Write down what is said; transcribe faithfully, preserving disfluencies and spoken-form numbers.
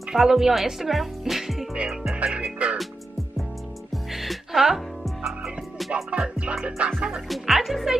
Follow me on Instagram. Damn, that's how you get curved. Huh? I just got curved. I just got curved. I just said.